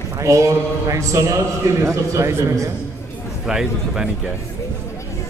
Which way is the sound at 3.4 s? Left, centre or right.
Centre.